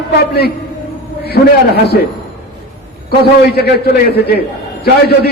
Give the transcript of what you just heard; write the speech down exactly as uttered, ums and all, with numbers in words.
Public শুনে আর হাসে। কথা ওই জায়গায় চলে গেছে যে জয় যদি।